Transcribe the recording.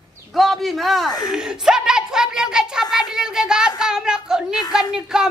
गाबी में सबटा छोपि लेलकै, छपाटि लेलकै घास का। हमरा नीक नीक काम।